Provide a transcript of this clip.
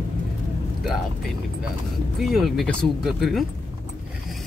Grabe ni na. Kuya, nagasugat rin, no?